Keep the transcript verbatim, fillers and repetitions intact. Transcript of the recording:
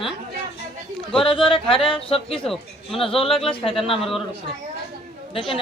হ্যাঁ, ঘরে ঘরে খাইরে সব কিছু, মানে জল গ্লাস খাইতেন না আমার ঘরে ঢুকলে দেখেন।